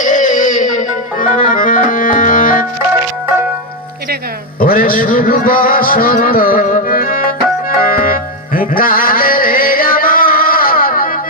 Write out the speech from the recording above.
ওরে সুখ বসন্ত কালে রে আমার।